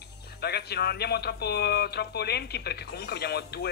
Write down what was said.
Ragazzi, non andiamo troppo, troppo lenti perché comunque abbiamo due.